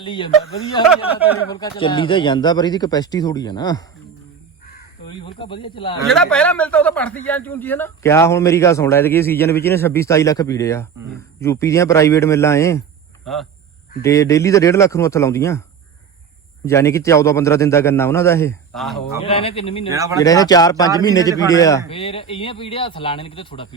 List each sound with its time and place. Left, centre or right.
0.0 s speech: centre
1.5 s speech: centre
5.0 s speech: centre
6.1 s a man's voice: centre
16.6 s speech: centre
19.2 s speech: centre
19.9 s speech: centre
20.2 s speech: centre